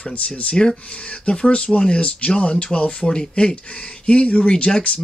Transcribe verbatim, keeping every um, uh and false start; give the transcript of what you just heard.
References here. The first one is John twelve forty-eight. He who rejects